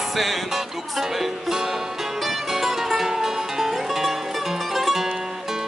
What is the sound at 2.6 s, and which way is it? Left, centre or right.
Music, centre.